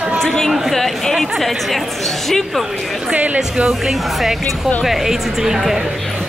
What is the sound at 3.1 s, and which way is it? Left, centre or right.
Speech, right.